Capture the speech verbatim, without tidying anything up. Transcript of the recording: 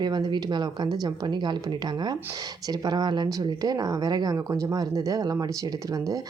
வந்து வீட்டு மேலே உட்காந்து ஜம்ப் பண்ணி காலி பண்ணிட்டாங்க. சரி பரவாயில்லன்னு சொல்லிட்டு நான் விறகு அங்கே கொஞ்சமாக இருந்தது, அதெல்லாம் மடித்து எடுத்துகிட்டு வந்து.